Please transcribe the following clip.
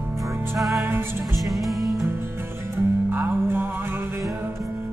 For times to change. I want to live.